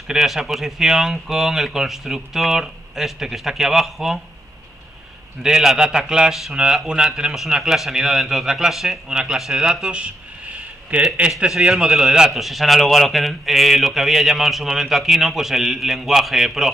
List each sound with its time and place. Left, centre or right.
0.1 s a man's voice: centre
5.4 s a man's voice: centre